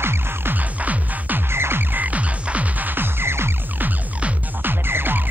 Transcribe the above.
(no speech)